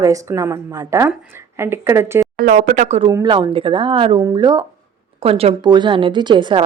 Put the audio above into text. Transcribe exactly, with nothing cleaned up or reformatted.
వేసుకున్నాం అనమాట. అండ్ ఇక్కడ వచ్చే లోపల ఒక రూమ్లా ఉంది కదా, ఆ రూమ్లో కొంచెం పూజ అనేది చేశారు.